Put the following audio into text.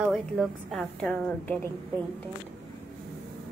How it looks after getting painted.